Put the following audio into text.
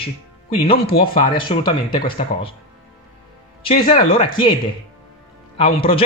Quindi non può fare assolutamente questa cosa. Cesare allora chiede a un progetto.